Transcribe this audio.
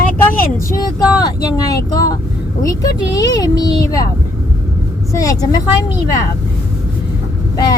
ก็เห็นชื่อก็ยังไงก็ อุ๊ยก็ดีมีแบบ ส่วนใหญ่จะไม่ค่อยมีแบบ